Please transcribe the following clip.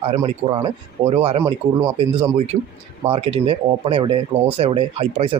അരമണിക്കൂറാണ്. ഓരോ അരമണിക്കൂറിലും അപ്പോൾ എന്ത് സംഭവിക്കും? മാർക്കറ്റിന്റെ ഓപ്പൺ എവിടെ, ക്ലോസ് എവിടെ, ഹൈ പ്രൈസ്.